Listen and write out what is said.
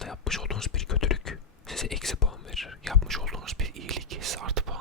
Yapmış olduğunuz bir kötülük size eksi puan verir. Yapmış olduğunuz bir iyilik size artı puan.